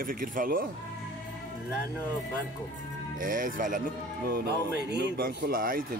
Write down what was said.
Que ele falou? Lá no banco. É, você vai lá no banco lá, entendeu?